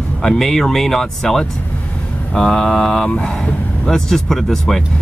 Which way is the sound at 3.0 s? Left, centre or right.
Left.